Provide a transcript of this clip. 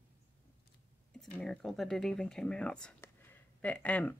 It's a miracle that it even came out. But